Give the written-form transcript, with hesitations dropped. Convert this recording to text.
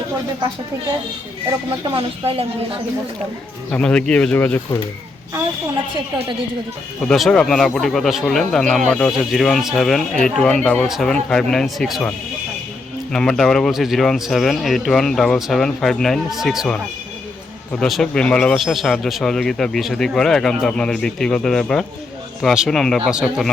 করবে পাশে থেকে, এরকম একটা মানুষ পাইলে আমি বিয়ের সাথে বসতাম। আপনার সাথে কীভাবে যোগাযোগ করবে? আমার ফোন আছে একটা, ওটা দিয়ে যোগাযোগ। তো দর্শক, আপনার আপুটির কথা শুনলেন, তার নাম্বারটা হচ্ছে 01781775961। নাম্বারটা আবারও বলছি, 01781775961। তো দর্শক, প্রেম ভালোবাসা, সাহায্য সহযোগিতা, বিয়ে শাদী করা একান্ত আপনাদের ব্যক্তিগত ব্যাপার। তো আসুন আমরা পাঁচ ওয়াক্ত।